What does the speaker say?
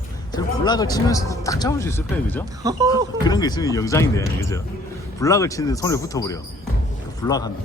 저 블락을 치면서도 딱 잡을 수 있을 거예요, 그죠? 그런 게 있으면 영상인데, 그죠? 블락을 치는데 손에 붙어버려. 블락한다.